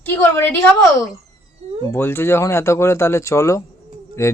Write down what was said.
কি করবো, রেডি হবো? বলছো যখন এত করে, তাহলে চলো।